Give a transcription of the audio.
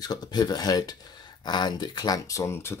It's got the pivot head and it clamps onto